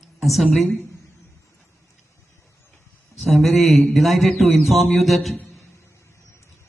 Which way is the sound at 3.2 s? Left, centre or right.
Centre.